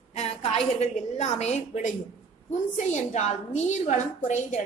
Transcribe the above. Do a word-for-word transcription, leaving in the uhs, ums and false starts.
காய்கறிகள் எல்லாமே விளையும். புன்செய் என்றால் நீர்வளம் குறைந்த.